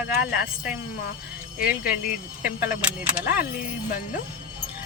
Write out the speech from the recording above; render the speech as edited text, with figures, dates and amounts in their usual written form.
ಆಗ last time ಏಳ್ಗಳ್ಳಿ ಟೆಂಪಲ್ಗೆ ಬಂದಿದ್ವಲ್ಲ, ಅಲ್ಲಿ ಬಂದು.